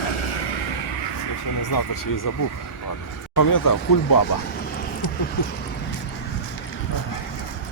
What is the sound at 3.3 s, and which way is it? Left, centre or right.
Speech, left.